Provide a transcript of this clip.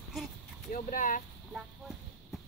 Jobb där.